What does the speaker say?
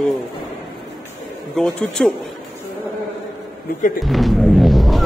Go chuchu. Look at it.